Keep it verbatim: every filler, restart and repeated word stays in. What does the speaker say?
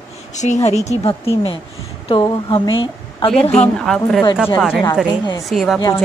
श्री हरि की भक्ति में, तो हमें अगर हम आप व्रत का पारण करें, सेवा पूजा।